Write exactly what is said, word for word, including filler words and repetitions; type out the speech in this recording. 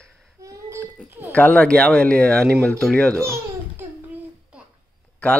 ಕಾಲಾಗ ಯಾವ ಎಲ್ಲಿ ಅನಿಮಲ್ ತುಳಿಯೋದು? ಕಾಲ.